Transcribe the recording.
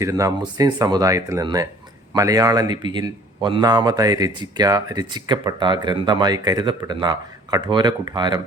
മുസ്ലിം സമുദായത്തിൽ നിന്ന് മലയാള ലിപിയിൽ ഒന്നാമതായി രചിക്കപ്പെട്ട ഗ്രന്ഥമായി കരുതപ്പെടുന്ന കഠോര കുഠാരം.